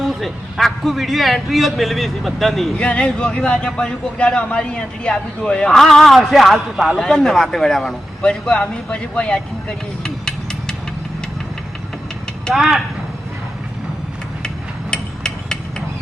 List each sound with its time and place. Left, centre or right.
0.1 s a man's voice: centre
2.7 s a man's voice: centre
10.0 s a sound: centre
12.5 s speech: centre
14.4 s hammer: centre